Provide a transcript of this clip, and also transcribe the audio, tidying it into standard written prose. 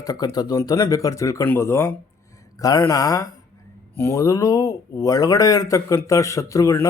ಇರ್ತಕ್ಕಂಥದ್ದು ಅಂತಲೇ ಬೇಕಾದ್ರೆ ತಿಳ್ಕೊಳ್ಬೋದು. ಕಾರಣ, ಮೊದಲು ಒಳಗಡೆ ಇರತಕ್ಕಂಥ ಶತ್ರುಗಳನ್ನ.